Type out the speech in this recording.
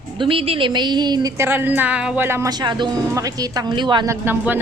Dumidilim, may literal na wala masyadong makikitang liwanag ng buwan.